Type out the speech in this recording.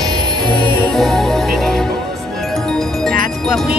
That's what we